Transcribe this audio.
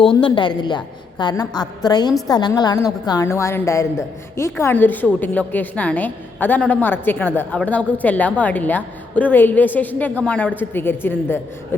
തോന്നുന്നുണ്ടായിരുന്നില്ല. കാരണം അത്രയും സ്ഥലങ്ങളാണ് നമുക്ക് കാണുവാനുണ്ടായിരുന്നത്. ഈ കാണുന്നൊരു ഷൂട്ടിംഗ് ലൊക്കേഷനാണേ. അതാണ് അവിടെ മറച്ചേക്കണത്. അവിടെ നമുക്ക് ചെല്ലാൻ പാടില്ല. ഒരു റെയിൽവേ സ്റ്റേഷൻ രംഗമാണ് അവിടെ ചിത്രീകരിച്ചിരുന്നത്.